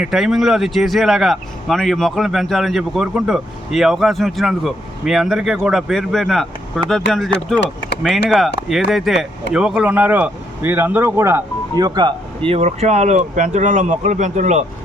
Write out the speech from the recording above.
టైమింగ్లో అది చేసేలాగా మనం ఈ మొక్కలను పెంచాలని చెప్పి కోరుకుంటూ ఈ అవకాశం ఇచ్చినందుకు మీ అందరికీ కూడా పేరు పేరున కృతజ్ఞతలు చెప్తూ, మెయిన్గా ఏదైతే యువకులు ఉన్నారో వీరందరూ కూడా ఈ వృక్షాలు పెంచడంలో, మొక్కలు పెంచడంలో.